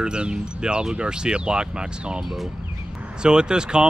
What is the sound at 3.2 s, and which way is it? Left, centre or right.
Speech, right.